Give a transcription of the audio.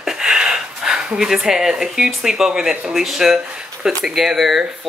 We just had a huge sleepover that Phylesha put together